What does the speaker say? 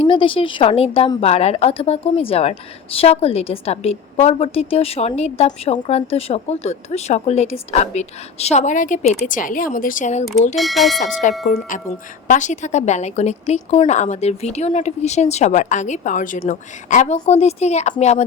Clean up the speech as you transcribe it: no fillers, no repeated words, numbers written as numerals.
বিভিন্ন দেশের স্বর্ণের দাম বাড়ার অথবা কমে যাওয়ার সকল লেটেস্ট আপডেট। পরবর্তীতেও স্বর্ণের দাম সংক্রান্ত সকল তথ্য, সকল লেটেস্ট আপডেট সবার আগে পেতে চাইলে আমাদের channel golden price subscribe করুন এবং পাশে থাকা বেল আইকনে ক্লিক করুন আমাদের ভিডিও নোটিফিকেশন সবার আগে পাওয়ার জন্য। এবং কোন দেশ থেকে আপনি আমাদের